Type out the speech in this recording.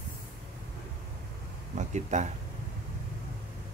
Makita.